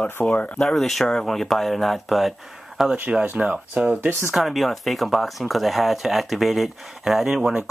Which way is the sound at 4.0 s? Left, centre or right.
Right.